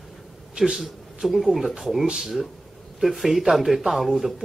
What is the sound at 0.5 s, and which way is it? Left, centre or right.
Speech, centre.